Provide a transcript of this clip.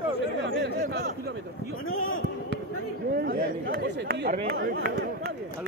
Armi.